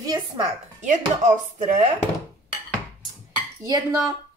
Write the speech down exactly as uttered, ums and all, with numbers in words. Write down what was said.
Dwie smak. Jedno ostre, jedno.